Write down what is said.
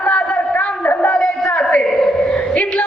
जर काम धंदा द्यायचा असेल, इथलं.